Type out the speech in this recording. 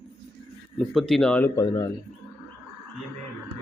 34 14.